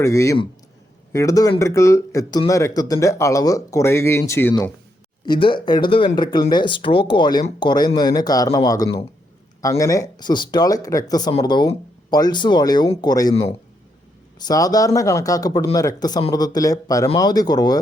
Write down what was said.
യും ഇടത് വെൻട്രിക്കിളിൽ എത്തുന്ന രക്തത്തിൻ്റെ അളവ് കുറയുകയും ചെയ്യുന്നു. ഇത് ഇടത് വെൻട്രിക്കിളിൻ്റെ സ്ട്രോക്ക് വോളിയം കുറയുന്നതിന് കാരണമാകുന്നു. അങ്ങനെ സിസ്റ്റോളിക് രക്തസമ്മർദ്ദവും പൾസ് വോളിയവും കുറയുന്നു. സാധാരണ കണക്കാക്കപ്പെടുന്ന രക്തസമ്മർദ്ദത്തിലെ പരമാവധി കുറവ്.